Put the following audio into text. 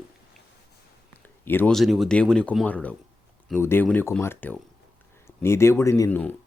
ఈరోజు నువ్వు దేవుని కుమారుడవు, నువ్వు దేవుని కుమార్తెవు. నీ దేవుడు నిన్ను